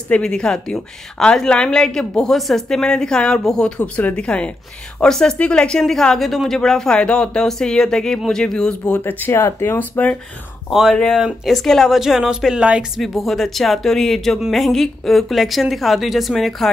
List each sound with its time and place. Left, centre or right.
0.1 s a woman's voice: centre
8.8 s speech: left
11.1 s a woman's voice: centre
13.0 s a woman's voice: centre